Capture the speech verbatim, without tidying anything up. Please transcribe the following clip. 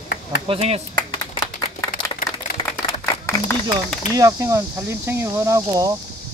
고생했어. 김기준, 이 학생은 산림청이 원하고.